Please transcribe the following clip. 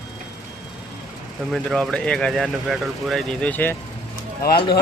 તો મિત્રો, આપણે 1000નું પેટ્રોલ પુરાઈ દીધું છે.